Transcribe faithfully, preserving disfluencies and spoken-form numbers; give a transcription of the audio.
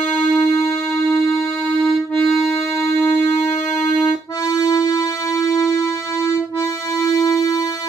(no speech)